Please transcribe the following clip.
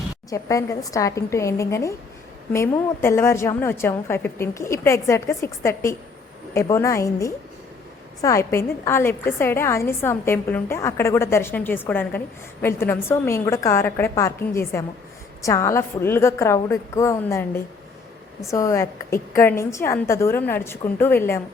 చెప్పాను కదా starting to ending అని. మేము తెల్లవారుజామున వచ్చాము 5:15కి. ఇప్పుడు ఎగ్జాక్ట్గా 6:30 ఎబోనా అయింది. సో అయిపోయింది. ఆ లెఫ్ట్ సైడే ఆంజనేయ స్వామి టెంపుల్ ఉంటే అక్కడ కూడా దర్శనం చేసుకోవడానికని వెళ్తున్నాం. సో మేము కూడా కార్ అక్కడే పార్కింగ్ చేసాము. చాలా ఫుల్గా క్రౌడ్ ఎక్కువ ఉందండి. సో ఇక్కడి నుంచి అంత దూరం నడుచుకుంటూ వెళ్ళాము.